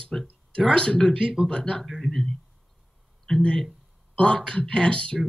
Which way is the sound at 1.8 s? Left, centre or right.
Centre.